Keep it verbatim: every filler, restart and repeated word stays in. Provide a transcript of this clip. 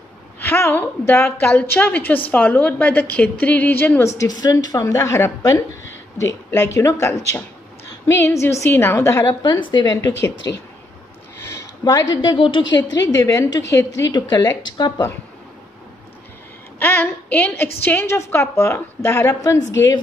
How the culture which was followed by the Khetri region was different from the Harappan, like you know, culture. Means you see now the Harappans, they went to Khetri. Why did they go to Khetri? They went to Khetri to collect copper. And in exchange of copper, the Harappans gave